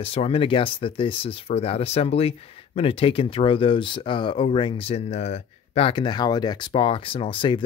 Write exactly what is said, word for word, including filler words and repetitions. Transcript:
So I'm gonna guess that this is for that assembly. I'm gonna take and throw those uh, O-rings in the back in the Haldex box, and I'll save